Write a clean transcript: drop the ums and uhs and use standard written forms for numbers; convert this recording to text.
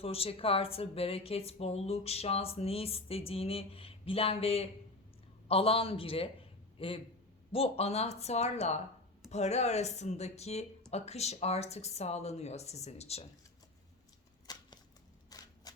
Torçe kartı, bereket, bolluk, şans, ne istediğini bilen ve alan biri. Bu anahtarla para arasındaki akış artık sağlanıyor sizin için.